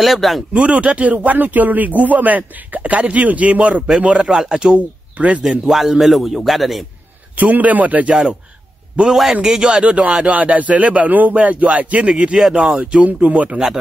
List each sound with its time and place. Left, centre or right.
0.0 s a man's voice: centre
0.5 s a man's voice: right
4.7 s speech: right
5.4 s a man's voice: centre
7.3 s a man's voice: right
9.0 s a man's voice: centre
13.0 s a man's voice: right